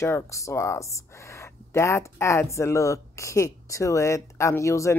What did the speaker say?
Jerk sauce. That adds a little kick to it. I'm using